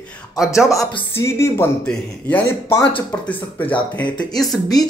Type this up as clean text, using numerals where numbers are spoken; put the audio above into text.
और जब आप CD बनते हैं यानी 5% पे जाते हैं तो इस बीच।